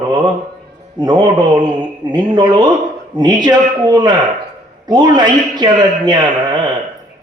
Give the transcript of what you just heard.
ನೋಡೋ ನಿನ್ನೊಳು ನಿಜ ಕೂನ ಪೂರ್ಣ ಐಕ್ಯದ ಜ್ಞಾನ.